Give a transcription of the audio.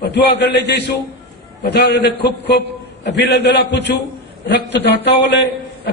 વધુ આગળ લઈ જઈશું. બધાને ખૂબ ખૂબ અભિનંદન આપું છું, રક્તદાતાઓને.